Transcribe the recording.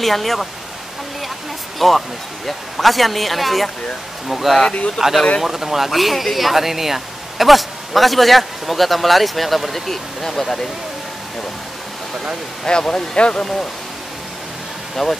Hanli apa? Hanli Agnesti. Oh, Agnesti ya. Makasih Hanli, Agnesti ya. Semoga ada umur ketemu lagi. Makan ini ya. Bos, makasih Bos ya. Semoga tambah laris, banyak dapat rezeki. Ini buat adanya. Ya, Bos. Apa lagi? Ayo, apa lagi? Ayo, ayo. Nggak, Bos.